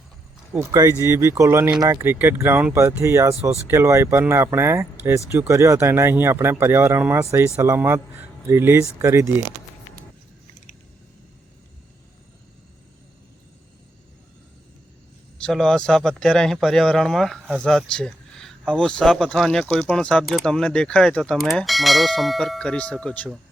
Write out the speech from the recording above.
Ukai GB કોલોનીના cricket ground પરથી આ સોસ્કેલ વાઇપરને આપણે રેસ્ક્યુ કર્યો હતો. એને અહીં આપણે પર્યાવરણમાં સહી સલામત રિલીઝ કરી દઈએ. ચલો, આ સાપ અત્યારે અહીં પર્યાવરણમાં આઝાદ છે. આવો સાપ અથવા અન્ય કોઈ પણ સાપ જો તમને દેખાય તો તમે મારો સંપર્ક કરી શકો છો.